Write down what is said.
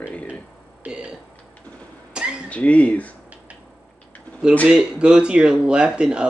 Right here. Yeah. Jeez. A little bit. Go to your left and up.